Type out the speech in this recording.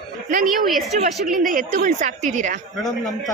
ನೀವು ಎಷ್ಟು ವರ್ಷಗಳಿಂದ ಎತ್ತುಗಳನ್ನ ಸಾಕ್ತಿದ್ದೀರಾ? ಮೇಡಮ್, ನಮ್ಮ.